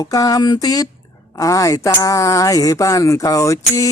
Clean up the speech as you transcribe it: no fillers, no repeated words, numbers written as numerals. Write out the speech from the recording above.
กำติด อ้ายตายบ้านเขาจี